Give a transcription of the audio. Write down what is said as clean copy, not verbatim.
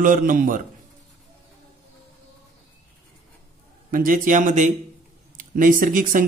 Number. म्हणजेच यामध्ये नैसर्गिक संख्या.